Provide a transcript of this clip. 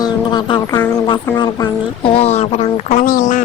வந்து கரெக்டாக இருக்கும். அவங்களும் பாசமாக இருப்பாங்க. இதே அப்புறம் உங்கள் குழந்தைங்கள்லாம்.